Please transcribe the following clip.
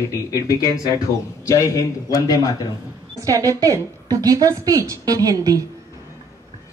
It begins at home. Jai Hind, Vande Mataram. Standard 10 to give a speech in Hindi.